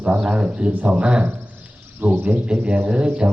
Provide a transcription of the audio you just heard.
สอนหลานให้ตื่นเช้ามา ลูกเด็กเด็กแดงเอ้ย จำ